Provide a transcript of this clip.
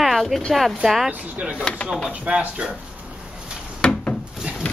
Wow, good job, Zach. This is going to go so much faster.